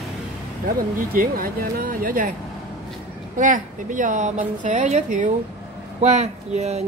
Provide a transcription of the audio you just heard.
Để mình di chuyển lại cho nó dễ dàng. Ok, thì bây giờ mình sẽ giới thiệu qua về.